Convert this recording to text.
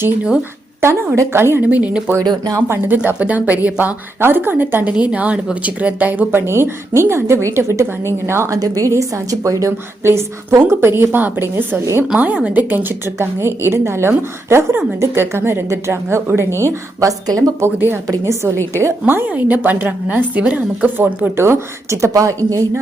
ஜீனு தனாவோட கல்யாணமே நின்று போயிடும். நான் பண்ணது தப்பு தான் பெரியப்பா, அதுக்கான தண்டனையை நான் அனுபவிச்சுக்கிறேன். தயவு பண்ணி நீங்க அந்த வீட்டை விட்டு வந்தீங்கன்னா அந்த வீடே சாஞ்சு போயிடும், ப்ளீஸ் போங்க பெரியப்பா அப்படின்னு சொல்லி மாயா வந்து கெஞ்சிட்டு இருக்காங்க. இருந்தாலும் ரகுராம் வந்து கேட்காம இருந்துட்டாங்க. உடனே பஸ் கிளம்ப போகுதே அப்படின்னு சொல்லிட்டு மாயா என்ன பண்றாங்கன்னா சிவராமுக்கு ஃபோன் போட்டு, சித்தப்பா இங்க என்ன